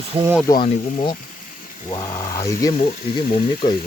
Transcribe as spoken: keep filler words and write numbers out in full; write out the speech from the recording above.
송어도 아니고 뭐. 와, 이게 뭐, 이게 뭡니까, 이거.